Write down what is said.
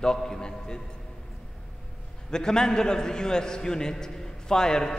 Documented. The commander of the U.S. unit fired.